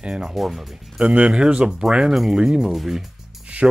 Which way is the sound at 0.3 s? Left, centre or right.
Centre.